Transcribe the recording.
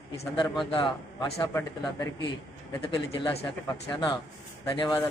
ఈ సందర్భంగా భాషా పండితులందరికీ పెద్దపల్లి జిల్లా శాఖ పక్షాన ధన్యవాదాలు.